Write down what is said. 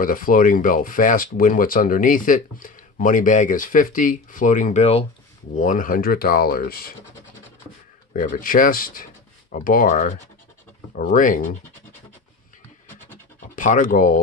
Or the floating bill. Fast, win what's underneath it. Money bag is 50. Floating bill, $100. We have a chest, a bar, a ring, a pot of gold.